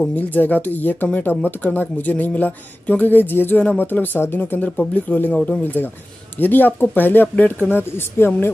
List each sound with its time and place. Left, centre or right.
0.1 s speech: left
4.6 s speech: left